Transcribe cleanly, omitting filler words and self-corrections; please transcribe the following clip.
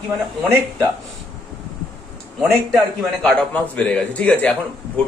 কি মানে অনেকটা অনেকটা আর কি মানে cut off marks বেড়ে গেছে, ঠিক আছে। এখন।